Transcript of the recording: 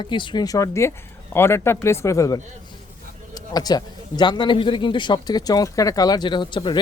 Screenshot দিয়ে অর্ডারটা place করে ফেলবেন। আচ্ছা, জামদানির ভিতরে কিন্তু সব থেকে চমৎকার একটা কালার, যেটা হচ্ছে আপনার।